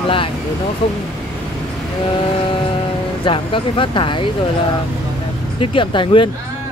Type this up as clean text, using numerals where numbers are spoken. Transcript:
Lại để nó không giảm các cái phát thải rồi là tiết kiệm tài nguyên.